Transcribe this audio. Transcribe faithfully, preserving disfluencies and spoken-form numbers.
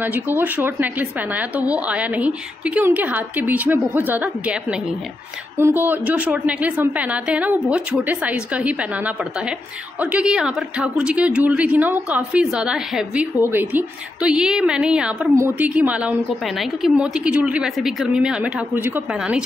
जी को वो short necklace पहनाया तो वो आया नहीं, क्योंकि उनके हाथ के बीच में बहुत ज़्यादा गैप नहीं है। उनको जो शॉर्ट नेकलेस हम पहनाते हैं ना वो बहुत छोटे साइज़ का ही पहनाना पड़ता है। और क्योंकि यहाँ पर ठाकुर जी की जो ज्वेलरी थी ना वो काफ़ी ज़्यादा हैवी हो गई थी, तो ये मैंने यहाँ पर मोती की माला उनको पहनाई, क्योंकि मोती की ज्वेलरी वैसे भी गर्मी में हमें ठाकुर जी को पहनानी।